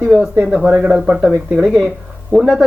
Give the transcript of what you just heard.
ವ್ಯವಸ್ಥೆಯಿಂದ ಹೊರಗಿಡಲ್ಪಟ್ಟ ವ್ಯಕ್ತಿಗಳಿಗೆ ಉನ್ನತ.